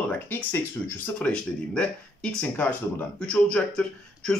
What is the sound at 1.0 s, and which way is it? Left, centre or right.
Speech, centre.